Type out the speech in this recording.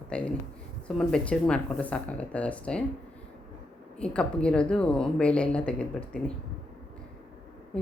ಇದ್ದೀನಿ. ಸುಮ್ಮನೆ ಬೆಚ್ಚಗೆ ಮಾಡಿಕೊಂಡ್ರೆ ಸಾಕಾಗುತ್ತೆ ಅಷ್ಟೇ. ಈ ಕಪ್ಪಗಿರೋದು ಬೇಳೆ ಎಲ್ಲ ತೆಗೆದುಬಿಡ್ತೀನಿ.